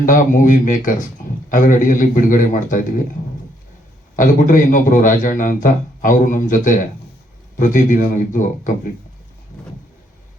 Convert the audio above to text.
Movie makers ಅದರ ಅಡಿಯಲ್ಲಿ ಬಿಡುಗಡೆ ಮಾಡ್ತಾ ಇದ್ದೀವಿ. ಅದು ಬಿಟ್ಟರೆ ಇನ್ನೊಬ್ಬರು ರಾಜಣ್ಣ ಅಂತ, ಅವರು ನಮ್ಮ ಜೊತೆ ಪ್ರತಿದಿನನೂ ಇದ್ದು ಕಂಪ್ಲೀಟ್.